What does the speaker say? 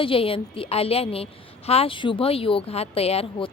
जयंती आल्याने हा शुभ योग हा तयार होत.